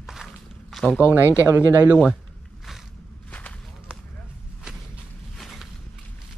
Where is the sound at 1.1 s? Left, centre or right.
Right.